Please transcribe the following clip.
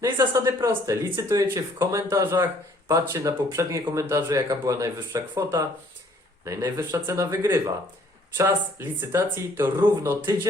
No i zasady proste. Licytujecie w komentarzach, patrzcie na poprzednie komentarze, jaka była najwyższa kwota. No i najwyższa cena wygrywa. Czas licytacji to równo tydzień.